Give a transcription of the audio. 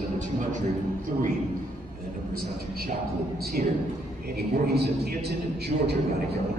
Number 203. And that number is out to Chocolatier. Andy Voorhees of Canton, Georgia, riding for owner.